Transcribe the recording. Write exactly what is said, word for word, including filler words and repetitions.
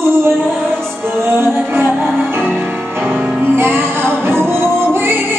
Else but God? Now who